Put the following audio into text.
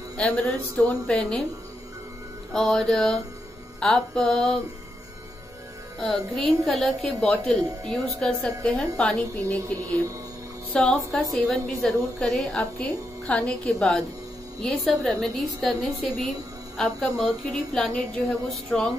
Emerald stone पहने और आप ग्रीन कलर के बॉटल यूज कर सकते हैं पानी पीने के लिए। सौंफ का सेवन भी जरूर करें आपके खाने के बाद। ये सब रेमेडीज करने से भी आपका मर्क्यूरी प्लैनेट जो है वो स्ट्रांग।